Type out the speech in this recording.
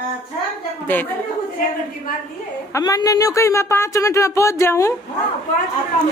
देख, अब मन्ने न्यू कही मैं 5 मिनट में पहुंच जाऊं।